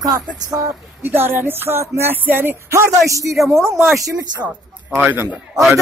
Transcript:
Kartı çıxart, idarəni çıxart, müəssisəni, harda işləyirəm onun maaşımı çıxart. Aydındır. Aydın.